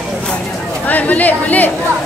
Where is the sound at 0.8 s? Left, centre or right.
Left.